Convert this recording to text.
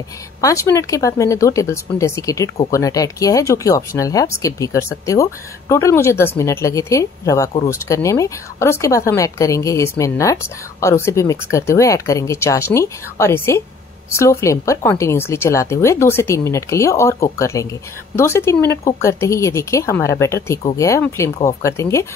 5 minute के बाद मैंने 2 tablespoon desiccated coconut add किया है, जो कि ऑप्शनल है, आप स्किप भी कर सकते हो। टोटल मुझे 10 मिनट लगे थे रवा को रोस्ट करने में। और उसके बाद हम ऐड करेंगे इसमें नट्स और उसे भी मिक्स करते हुए ऐड करेंगे चाशनी और इसे स्लो फ्लेम पर कॉन्टिन्यूसली चलाते हुए 2 से 3 मिनट के लिए और कुक कर लेंगे। 2 से 3 मिनट कुक करते ही ये देखिए हमारा बैटर थिक हो गया है। हम फ्लेम को ऑफ कर देंगे।